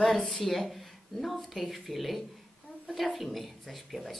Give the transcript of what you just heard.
Wersje. No w tej chwili potrafimy zaśpiewać.